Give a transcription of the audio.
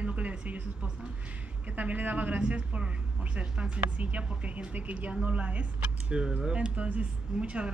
Es lo que le decía yo a su esposa, que también le daba gracias por ser tan sencilla, porque hay gente que ya no la es. Sí, ¿verdad? Entonces, muchas gracias.